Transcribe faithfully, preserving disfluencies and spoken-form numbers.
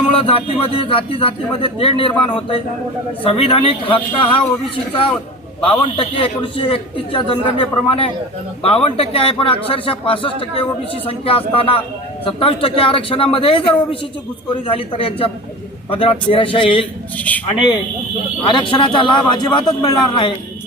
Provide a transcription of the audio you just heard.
मुळे जातीमध्ये जाती जातीमध्ये तेढ निर्माण होते. संविधानिक हक्क हा ओबीसीचा बावन्न टक्के, एकोणीसशे एकतीसच्या जनगणनेप्रमाणे बावन्न टक्के आहे, पण अक्षरशः पासष्ट टक्के ओबीसी संख्या असताना सत्तावीस टक्के आरक्षणामध्ये जर ओबीसीची घुसखोरी झाली तर यांच्या पदरात निराशा येईल आणि आरक्षणाचा लाभ अजिबातच मिळणार नाही.